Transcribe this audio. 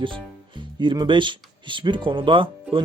25. Hiçbir konuda ön